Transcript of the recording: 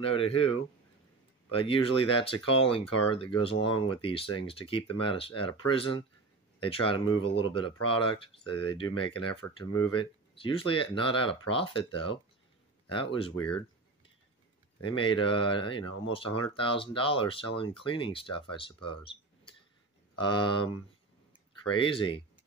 Know to who, but usually that's a calling card that goes along with these things to keep them out of prison. They try to move a little bit of product, so they do make an effort to move it. It's usually not out of profit, though. That was weird. They made, almost $100,000 selling cleaning stuff, I suppose. Crazy.